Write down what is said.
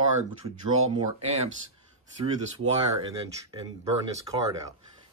Which would draw more amps through this wire and then burn this card out.